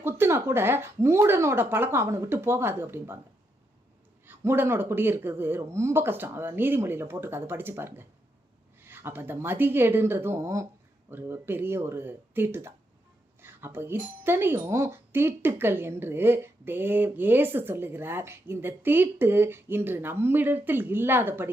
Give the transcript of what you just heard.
குத்துனா கூட மூடனோட பழக்கம் அவனை விட்டு போகாது அப்படிம்பாங்க. மூடனோட குடியிருக்கிறது ரொம்ப கஷ்டம். அவன் நீதிமொழியில் போட்டிருக்க, அதை படித்து பாருங்க. அப்போ அந்த மதிகேடுன்றதும் ஒரு பெரிய ஒரு தீட்டு தான். அப்போ இத்தனையும் தீட்டுக்கள் என்று இயேசு சொல்லுகிறார். இந்த தீட்டு இன்று நம்மிடத்தில் இல்லாதபடி.